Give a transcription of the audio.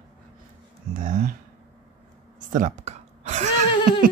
D. Zdrapka.